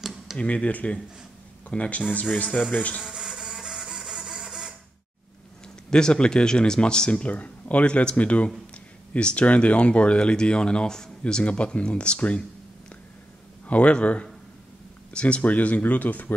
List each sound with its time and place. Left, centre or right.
0.0 s tick-tock: centre
0.4 s speech: left
3.0 s printer: centre
5.9 s speech: centre
13.7 s speech: left